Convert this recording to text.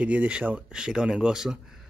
Cheguei a deixar chegar o negócio.